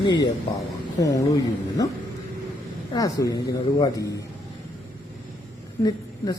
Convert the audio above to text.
နှစ်ရဲ့ပါဝါခွန်လို့ယူမယ်နော်အဲ့ဒါဆိုရင်ကျွန်တော်တို့ကဒီနှစ်